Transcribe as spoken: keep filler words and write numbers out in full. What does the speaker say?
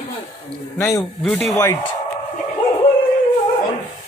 नहीं, beauty white.